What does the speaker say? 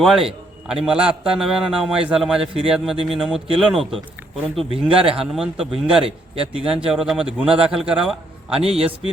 हिवाळे आणि मला आत्ता नव्यानं नाव माहीत झालं, माझ्या फिर्यादमध्ये मी नमूद केलं नव्हतं, परंतु भिंगारे, हनुमंत भिंगारे या तिघांच्या विरोधामध्ये गुन्हा दाखल करावा आणि SP.